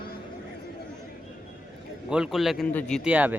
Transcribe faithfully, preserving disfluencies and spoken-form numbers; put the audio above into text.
গোল করলে কিন্তু জিতে যাবে।